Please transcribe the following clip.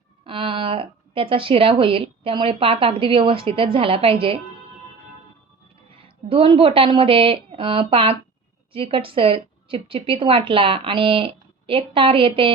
त्याचा शिरा होईल. त्यामुळे पाक अगदी व्यवस्थितच झाला पाहिजे. दोन बोटांमध्ये पाक चिकटसर चिपचिपीत वाटला आणि एक तार येते.